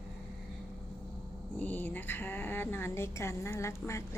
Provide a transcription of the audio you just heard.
นี่นะคะ นอนด้วยกันน่ารักมากเลย